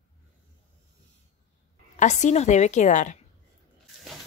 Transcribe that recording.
Así nos debe quedar.